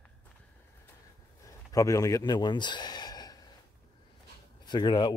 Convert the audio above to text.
Probably gonna get new ones. Figured out.